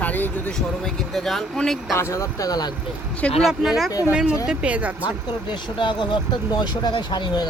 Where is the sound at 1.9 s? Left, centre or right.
Left.